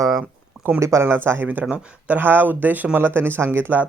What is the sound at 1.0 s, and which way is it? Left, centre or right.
Speech, right.